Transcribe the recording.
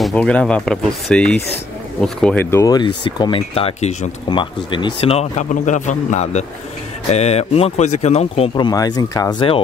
Vou gravar para vocês os corredores e comentar aqui junto com o Marcos Vinícius, senão eu acabo não gravando nada. Uma coisa que eu não compro mais em casa é